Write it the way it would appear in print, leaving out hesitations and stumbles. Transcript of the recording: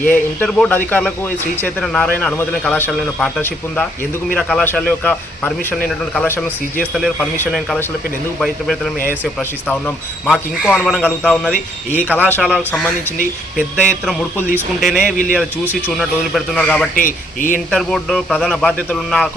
ఏ inter board అధికారులకు శ్రీ చైతన్య నారాయణ అనుమతి లేని కళాశాలలో పార్ట్నర్షిప్ ఉందా? ఎందుకు మీరు ఆ కళాశాల యొక్క పర్మిషన్ లేనటువంటి కళాశాలను సీజ్ చేస్తలేరు? పర్మిషన్ లేని కళాశాల పేరు ఎందుకు బయట పెడతలేరు? ఏఐఎస్ఎఫ్ ప్రశ్నిస్తూ ఉన్నాం. మాకు ఇంకో అనుమానం కలుగుతూ ఉన్నది. ఈ కళాశాలకు సంబంధించింది పెద్ద ఎత్తున ముడుపులు తీసుకుంటేనే వీళ్ళు ఇలా చూసి చూడనట్టు వదిలిపెడుతున్నారు. కాబట్టి ఈ ఇంటర్ బోర్డు ప్రధాన బాధ్యతలు ఉన్న